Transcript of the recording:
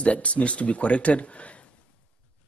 That needs to be corrected.